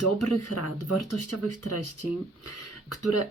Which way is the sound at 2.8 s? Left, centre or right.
Left.